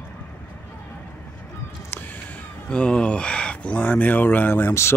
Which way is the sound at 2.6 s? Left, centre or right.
Centre.